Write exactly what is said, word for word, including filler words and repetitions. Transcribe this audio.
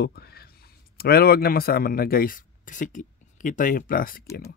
Pero wag na masama na guys, kasi kita yung plastic yun.